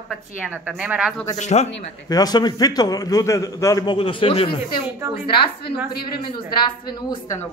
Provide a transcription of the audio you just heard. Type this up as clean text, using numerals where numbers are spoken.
Pacijenata, nema razloga da me snimate. Ja sam ih pitao ljude da li mogu da snimim. Ušli ste u zdravstvenu, privremenu zdravstvenu ustanovu.